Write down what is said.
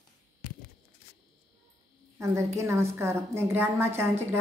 అందరికీ నమస్కారం. నేను గ్రాండ్ మా ఛానల్.